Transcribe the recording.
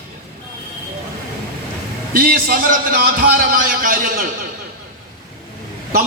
ഈ സമരത്തിന് ആധാരമായ കാര്യങ്ങൾ.